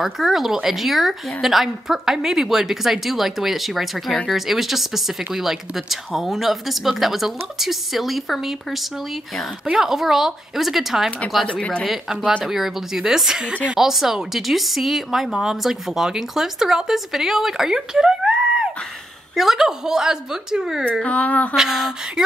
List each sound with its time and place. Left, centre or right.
0.0 s speech: centre
9.7 s speech: centre
11.4 s speech: left
12.4 s speech: centre
19.3 s speech: centre
21.0 s speech: left
21.5 s speech: centre